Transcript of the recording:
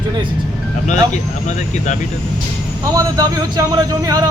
জন্য এসেছি। আপনাদের কি দাবিটা? আমাদের দাবি হচ্ছে আমরা জমি হারা।